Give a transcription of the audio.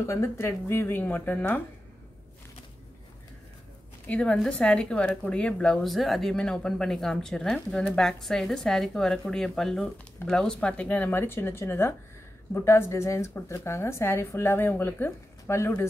உங்களுக்கு வந்து thread weaving மட்டும்தான். இது வந்து சாரீக்கு வரக்கூடிய ப்ளவுஸு, அதையுமே நான் ஓப்பன் பண்ணி காமிச்சிடுறேன். இது வந்து பேக் சைடு சாரீக்கு வரக்கூடிய பல்லு ப்ளவுஸ் பார்த்தீங்கன்னா இந்த மாதிரி சின்ன சின்னதாக புட்டாஸ் டிசைன்ஸ் கொடுத்துருக்காங்க. சாரீ ஃபுல்லாகவே உங்களுக்கு பல்லு.